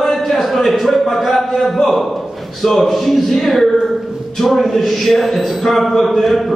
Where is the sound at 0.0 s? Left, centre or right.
Centre.